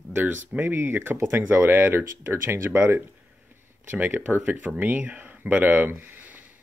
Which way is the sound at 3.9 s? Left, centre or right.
Right.